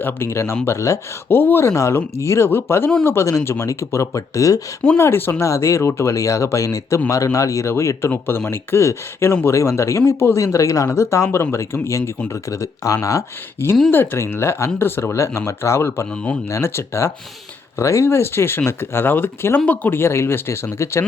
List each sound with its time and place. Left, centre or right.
0.0 s speech: left
4.9 s speech: left